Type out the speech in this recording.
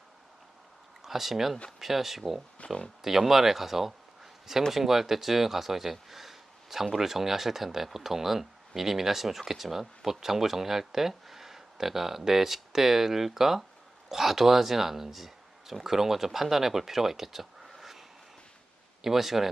하시면 피하시고, 좀 연말에 가서 세무신고할 때쯤 가서 이제 장부를 정리하실 텐데, 보통은 미리미리 하시면 좋겠지만 장부를 정리할 때 내가 내 식대가 과도하진 않은지 좀 그런 건 좀 판단해 볼 필요가 있겠죠. 이번 시간에.